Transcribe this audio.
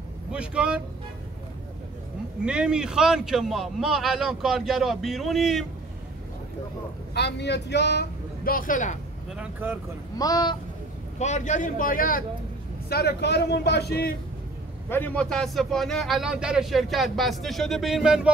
گوش کن، نمی‌خوان که ما الان کارگرا بیرونیم، امنیتی ها داخلن. برن کار کنن. ما کارگریم، باید سر کارمون باشیم، ولی متاسفانه الان در شرکت بسته شده به این منوال.